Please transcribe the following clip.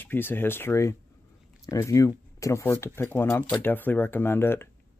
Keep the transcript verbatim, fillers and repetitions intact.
Piece of history. And if you can afford to pick one up, I definitely recommend it.